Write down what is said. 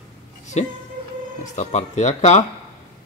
¿Sí? Esta parte de acá.